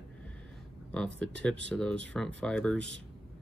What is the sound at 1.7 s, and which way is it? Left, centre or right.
Speech, centre.